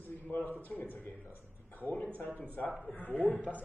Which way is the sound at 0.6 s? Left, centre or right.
Left.